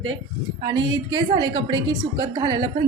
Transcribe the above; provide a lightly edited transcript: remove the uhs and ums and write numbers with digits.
आणि इतके झाले कपडे की सुकत घालायला पण.